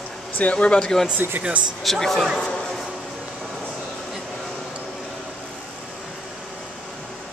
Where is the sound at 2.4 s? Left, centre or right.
Centre.